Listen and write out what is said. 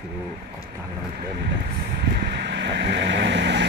View kota London guys. Tepatnya.